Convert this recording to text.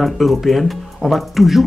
Européenne, on va toujours